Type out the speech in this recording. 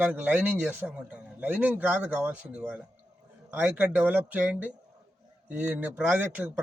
దానికి lining చేస్తామంటాను. Lining కాదు కావాల్సింది. ఇవాళ ఆయకట్టు డెవలప్ చేయండి. ఈ ప్రాజెక్టులకు.